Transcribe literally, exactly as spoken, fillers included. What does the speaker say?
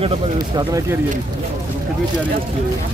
इसके हाथ में के रही है, कितनी प्यारी बच्ची है।